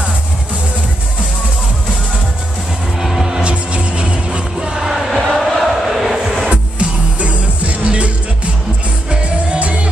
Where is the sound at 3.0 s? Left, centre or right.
Centre.